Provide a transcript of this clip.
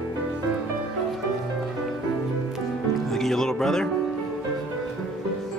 Look at your little brother.